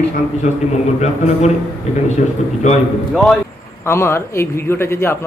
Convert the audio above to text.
শান্তি স্বস্তি মঙ্গল প্রার্থনা করে এখানে শেষ করছি। জয় গুরু। আমার এই ভিডিওটা যদি আপনার